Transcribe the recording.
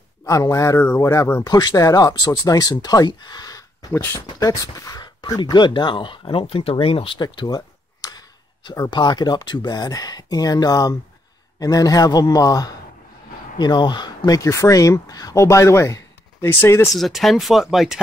on a ladder or whatever and push that up so it's nice and tight, which that's pretty good now. I don't think the rain will stick to it or pocket up too bad. And then have them, you know, make your frame. Oh, by the way, they say this is a 10 foot by